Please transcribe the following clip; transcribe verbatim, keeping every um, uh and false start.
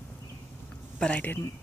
But I didn't.